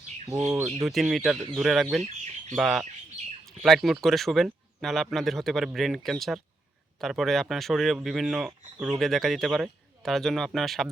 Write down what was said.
2-3 metre দূরে রাখবেন বা ফ্লাইট মোড করে শুবেন, নাহলে আপনাদের হতে পারে ব্রেন ক্যান্সার। তারপরে আপনার শরীরে বিভিন্ন রোগে দেখা দিতে পারে। তার জন্য আপনারা সাবধান।